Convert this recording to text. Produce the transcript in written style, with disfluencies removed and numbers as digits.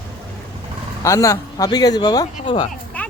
আর না, হাঁপিয়ে গেছি বাবা। বাবা।